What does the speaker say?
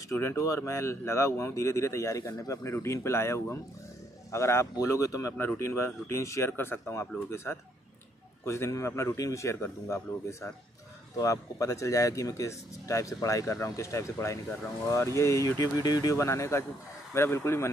Student हूँ और मैं लगा हुआ हूँ धीरे धीरे तैयारी करने पे, अपने रूटीन पे लाया हुआ हूँ। अगर आप बोलोगे तो मैं अपना रूटीन शेयर कर सकता हूँ आप लोगों के साथ। कुछ दिन में मैं अपना रूटीन भी शेयर कर दूँगा आप लोगों के साथ, तो आपको पता चल जाएगा कि मैं किस टाइप से पढ़ाई कर रहा हूँ, किस टाइप से पढ़ाई नहीं कर रहा हूँ। और ये YouTube video बनाने का मेरा बिल्कुल भी मन।